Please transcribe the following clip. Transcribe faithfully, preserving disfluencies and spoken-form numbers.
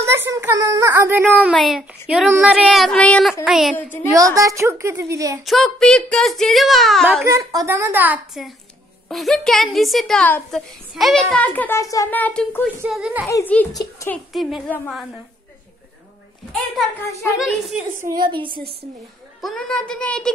Yoldaş'ın kanalına abone olmayı, yorumlara yazmayı unutmayın. Yoldaş çok kötü biri. Çok büyük gözleri var. Bakın odamı dağıttı. Onu kendisi dağıttı. Evet arkadaşlar, Mert'in kuşlarına eziyet çektirme zamanı. Evet arkadaşlar, birisi ısınıyor, birisi ısınmıyor. Bunun adı neydi?